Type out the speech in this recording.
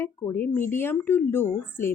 করে medium to low flame.